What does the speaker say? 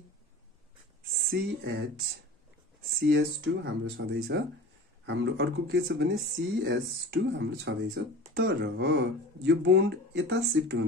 CH CH2 हाम्रो छँदैछ। हाम्रो अर्को के छ भने CS2 हाम्रो छँदैछ, तर यो बोन्ड यता सिफ्ट।